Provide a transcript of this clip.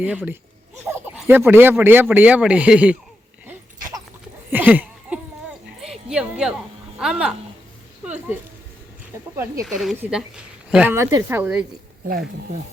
એ પડી, એ પડી, એ પડી, એ પડી, એ પડી. ગયો ગયો. આમાં શું છે? તો પપ્પાને કે કરવું સીધા આમ અધર થાવું હજી. લાય તો.